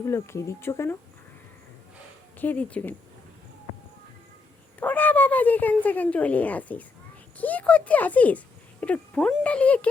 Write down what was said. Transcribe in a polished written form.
এগুলো খেয়ে দিচ্ছ কেন? খেয়ে দিচ্ছ কেন? তোরা বাবা যেখান সেখান চলে আসিস, কি করতে আসিস? একটু ফোনটা নিয়ে।